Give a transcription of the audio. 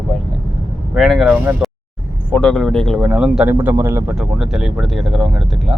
ரூபாய்ங்க. வேணுங்கிறவங்க ஃபோட்டோக்கள் வீடியோக்கள் வேணாலும் தனிப்பட்ட முறையில் பெற்றுக்கொண்டு தெளிவுபடுத்தி எடுக்கிறவங்க எடுத்துக்கலாம்.